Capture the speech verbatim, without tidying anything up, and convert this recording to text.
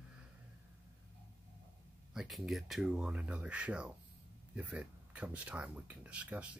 I can get to on another show. If it comes time, we can discuss